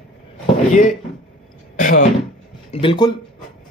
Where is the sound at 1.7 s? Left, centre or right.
Left.